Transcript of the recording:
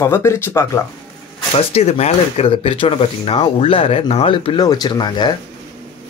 பிரித்து பார்க்கலாம். ஃபர்ஸ்ட் இது மேலே இருக்கிறத பிரிச்சோன்னு பார்த்தீங்கன்னா உள்ளார 4 பில்லோ வச்சுருந்தாங்க.